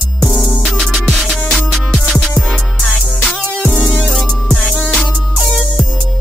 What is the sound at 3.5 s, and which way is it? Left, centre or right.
Music, left.